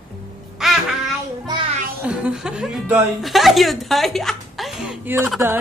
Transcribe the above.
Aha, you die. You die. You die. You die.